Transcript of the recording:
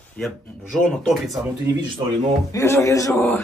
Я уже он топится, ну ты не видишь, что ли, но... Вижу, вижу.